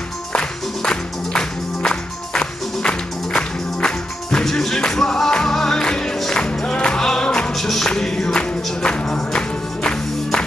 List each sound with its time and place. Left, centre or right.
0.3 s music: centre
6.5 s music: centre
7.5 s music: centre; by 9.4 s left